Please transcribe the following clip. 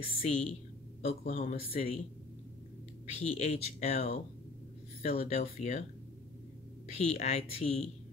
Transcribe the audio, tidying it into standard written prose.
C, Oklahoma City. PHL, Philadelphia. PIT,